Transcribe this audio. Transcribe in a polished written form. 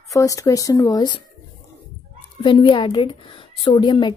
First question was, when we added sodium